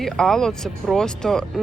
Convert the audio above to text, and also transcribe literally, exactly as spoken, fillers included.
Ало — це просто.